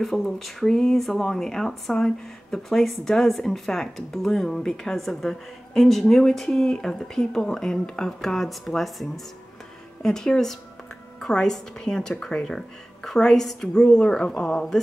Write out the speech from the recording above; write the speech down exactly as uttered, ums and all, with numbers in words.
Beautiful little trees along the outside. The place does, in fact, bloom because of the ingenuity of the people and of God's blessings. And here's Christ Pantocrator, Christ ruler of all. This